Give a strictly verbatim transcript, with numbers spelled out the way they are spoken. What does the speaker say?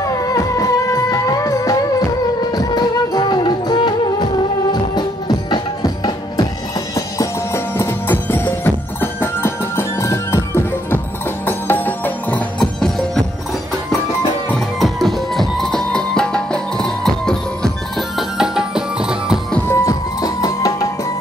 (no speech)